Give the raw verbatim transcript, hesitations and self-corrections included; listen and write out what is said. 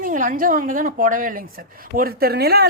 நீங்கள் லஞ்சம் வாங்கினதை நான் போடவே இல்லைங்க சார். ஒருத்தர் நில.